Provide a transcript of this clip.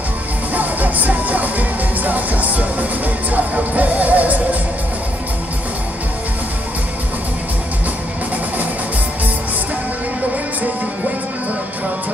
Your looks and your feelings are just the remains of your past. Standing in the wings, you wait for the curtain.